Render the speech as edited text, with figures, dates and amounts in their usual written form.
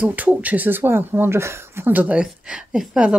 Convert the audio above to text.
All torches as well. I wonder though if the